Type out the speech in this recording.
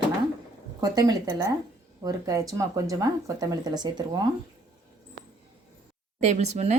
கொத்தமல்லி தழை ஒரு சும்மா கொஞ்சமாக கொத்தமல்லி தழை சேர்த்துருவோம். Table spoon.